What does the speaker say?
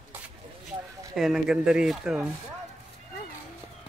Ayan, ang ganda rito.